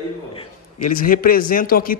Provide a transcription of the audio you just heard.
Eles representam aqui.